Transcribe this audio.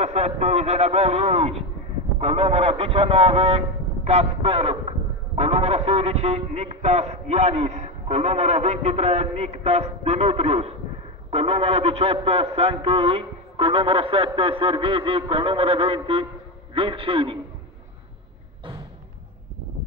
7 Isenagoli Eic, col numero 19 Kacperuk, col numero 16 Niktas Yanis, col numero 23 Niktas Demetrius, col numero 18 Sankei, col numero 7 Servisi, col numero 20 Vilcini.